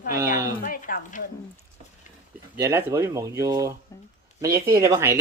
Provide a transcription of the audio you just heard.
เออ ค่อยต่ำเพิ่น เดี๋ยวแล้วสิบ่มีหม่องอยู่ แม่ยายซี่ได้บ่ให้